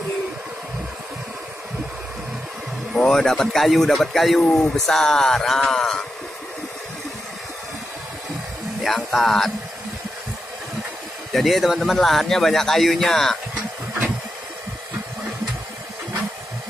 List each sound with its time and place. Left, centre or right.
2.9 s speech: centre
8.8 s speech: centre
11.3 s speech: centre
13.6 s a sound: right